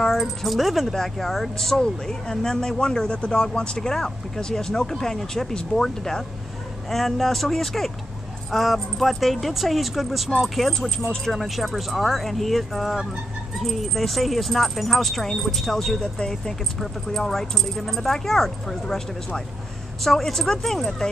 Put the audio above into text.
To live in the backyard solely, and then they wonder that the dog wants to get out because he has no companionship, he's bored to death, and so he escaped. But they did say he's good with small kids, which most German Shepherds are, and they say he has not been house trained, which tells you that they think it's perfectly all right to leave him in the backyard for the rest of his life. So it's a good thing that they